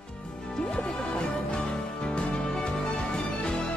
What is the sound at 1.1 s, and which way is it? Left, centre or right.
Music, left.